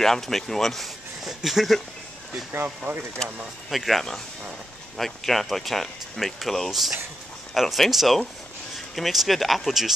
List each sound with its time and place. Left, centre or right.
0.0 s speech: centre
2.5 s speech: right
3.2 s speech: centre
3.7 s speech: centre